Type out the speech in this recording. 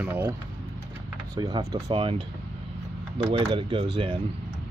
So you'll have to find the way that it goes in.